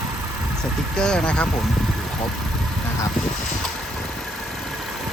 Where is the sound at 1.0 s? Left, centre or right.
Centre.